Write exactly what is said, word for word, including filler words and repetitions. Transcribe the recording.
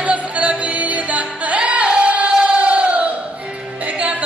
Gozar a vida. Eu, pegada.